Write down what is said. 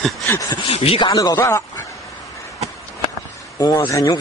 鱼竿都搞断了。我操，牛！